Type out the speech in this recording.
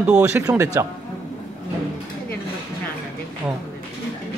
도 실종됐죠? 책에는 그렇게 나왔는데. 어.